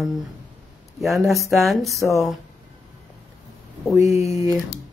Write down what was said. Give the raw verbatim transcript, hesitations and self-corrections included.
You understand? So we.